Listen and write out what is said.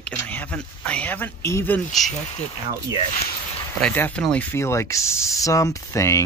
And I haven't even checked it out yet, but I definitely feel like something.